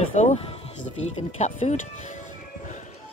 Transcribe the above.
Is the vegan cat food.